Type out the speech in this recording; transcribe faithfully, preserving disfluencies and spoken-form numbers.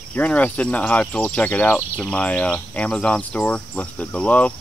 If you're interested in that hive tool, check it out. It's in my uh, Amazon store listed below.